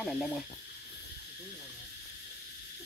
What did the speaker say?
Này Đông ơi.